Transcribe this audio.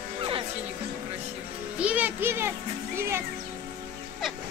Синий какой красивый. Привет, привет, привет.